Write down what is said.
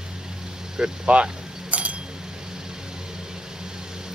Good putt.